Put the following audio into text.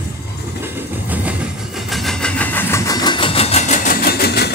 (no speech)